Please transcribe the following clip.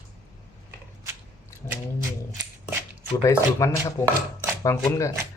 นี่ สูตรใดสูตรมันนะครับผม บางคนก็